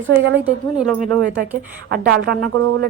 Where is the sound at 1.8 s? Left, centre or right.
Right.